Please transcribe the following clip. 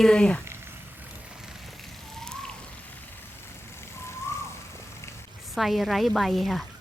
เลยอะ ไทรไร้ใบค่ะ